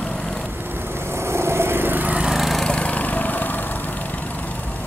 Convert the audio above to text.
(no speech)